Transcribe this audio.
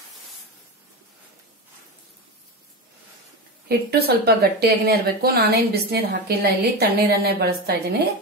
ಹಿಟ್ಟು ಸ್ವಲ್ಪ ಗಟ್ಟಿಯಾಗಿನೇ ಇರಬೇಕು. ನಾನೇನ್ ಬಿಸಿನೀರು ಹಾಕಿಲ್ಲ, ಇಲ್ಲಿ ತಣ್ಣೀರನ್ನೇ ಬಳಸ್ತಾ ಇದ್ದೀನಿ.